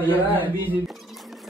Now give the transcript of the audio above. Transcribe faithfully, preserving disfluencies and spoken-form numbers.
बीस।